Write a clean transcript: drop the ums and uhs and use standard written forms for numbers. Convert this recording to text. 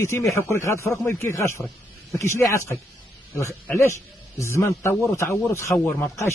ما يحك لك غا ظفرك وما يبكي لك غا شفرك، ما كاينش اللي يعتقك. علاش؟ الزمان تطور وتعور وتخور، ما بقاش.